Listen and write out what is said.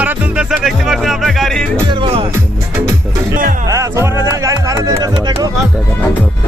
ভাড়া তুলতেছে, দেখতে পাচ্ছেন আপনার গাড়ির। হ্যাঁ, সুপারভাইজার গাড়ি ভাড়া তুলতেছে, দেখো। টাকা না।